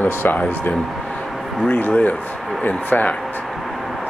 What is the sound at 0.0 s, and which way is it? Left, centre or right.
Speech, left.